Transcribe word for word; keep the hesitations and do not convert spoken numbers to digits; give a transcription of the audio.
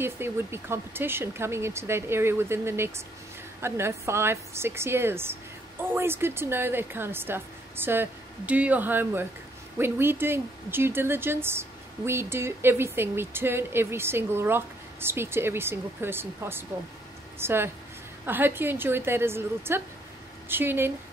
If there would be competition coming into that area within the next, I don't know, five, six years. Always good to know that kind of stuff. So do your homework. When we're doing due diligence, we do everything. We turn every single rock, speak to every single person possible. So I hope you enjoyed that as a little tip. Tune in.